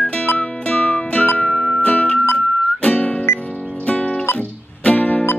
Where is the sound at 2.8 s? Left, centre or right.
Left.